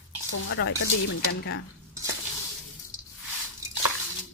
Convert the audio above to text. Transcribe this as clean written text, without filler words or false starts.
ผงอร่อยก็ดีเหมือนกันค่ะ